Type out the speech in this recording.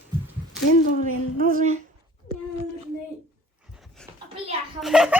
Він дуже, він дуже. Я не дурний. А бляха.